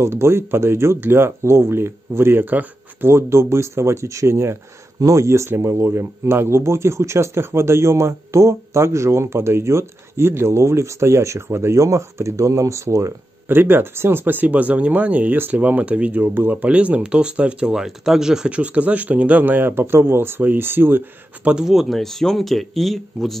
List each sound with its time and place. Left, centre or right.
0.0 s speech: right
13.6 s speech: right
21.5 s speech: centre